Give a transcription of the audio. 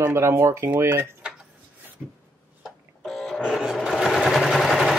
That I'm working with.